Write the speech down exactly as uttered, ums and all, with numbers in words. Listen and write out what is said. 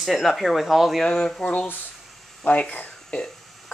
Sitting up here with all the other portals, like, it.